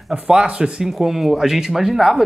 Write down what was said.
fácil assim como a gente imaginava.